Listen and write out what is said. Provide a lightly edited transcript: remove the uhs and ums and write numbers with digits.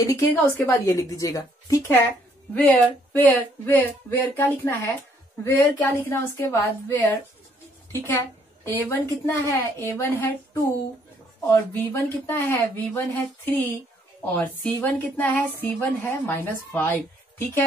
लिखिएगा, उसके बाद ये लिख दीजिएगा, ठीक है। Where where where where क्या लिखना है, वेयर क्या लिखना है, उसके बाद वेयर, ठीक है। A1 कितना है, A1 है 2 और B1 कितना है, B1 है 3 और C1 कितना है, C1 है -5, ठीक है।